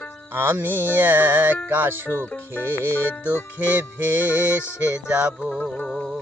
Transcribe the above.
আমি একা সুখে দুঃখে ভেসে যাব।